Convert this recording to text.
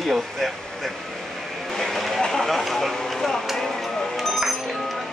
Deal. Yeah.